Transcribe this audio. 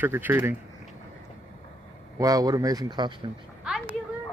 Trick-or-treating. Wow, what amazing costumes. I'm the